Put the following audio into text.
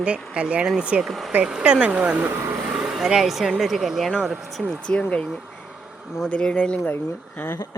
കല്യാണ നിശ്ചയമൊക്കെ പെട്ടെന്നങ്ങ് വന്നു. ഒരാഴ്ച കൊണ്ട് ഒരു കല്യാണം ഉറപ്പിച്ച് നിശ്ചയവും കഴിഞ്ഞു, മോതിരയിടലും കഴിഞ്ഞു.